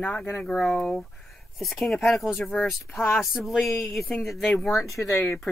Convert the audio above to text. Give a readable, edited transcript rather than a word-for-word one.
Not going to grow. This King of Pentacles reversed, possibly you think that they weren't who they